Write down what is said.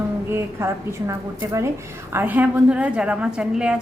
সঙ্গে খারাপ কিছু না করতে পারে। আর হ্যাঁ বন্ধুরা, যারা আমার চ্যানেলে